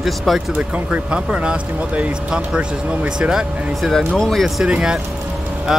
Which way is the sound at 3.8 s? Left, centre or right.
Centre.